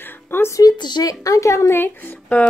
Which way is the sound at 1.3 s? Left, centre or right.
Left.